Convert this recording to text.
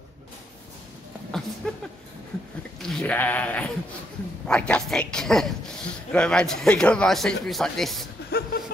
Yeah. Fantastic. Go round Sainsbury's like this.